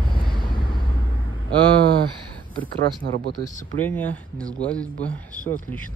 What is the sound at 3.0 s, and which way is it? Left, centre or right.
Speech, right.